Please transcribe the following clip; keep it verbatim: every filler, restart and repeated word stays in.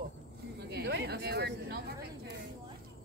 Okay, okay, we're no more pictures.